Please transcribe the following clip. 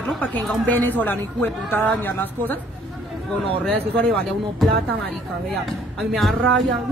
Para que venga un venezolano hijo de puta a dañar las cosas. Gonorrea, es que eso le vale a uno plata, marica, vea. A mí me da rabia.